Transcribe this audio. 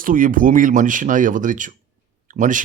ഈ ഭൂമിയിൽ മനുഷ്യനായി അവതരിച്ചു. മനുഷ്യ.